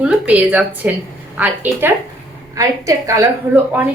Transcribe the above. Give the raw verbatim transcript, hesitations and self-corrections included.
পেয়ে যাচ্ছেন। আর এটার আরেকটা কালার হলো অনেক।